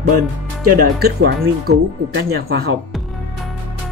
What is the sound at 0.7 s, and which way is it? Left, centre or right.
Speech, right.